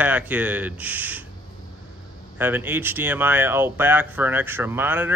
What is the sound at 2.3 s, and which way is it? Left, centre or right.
Speech, centre.